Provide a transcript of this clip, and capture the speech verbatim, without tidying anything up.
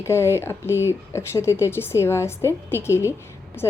काय आपली अक्षय तृतीयाची सेवा असते ती केली.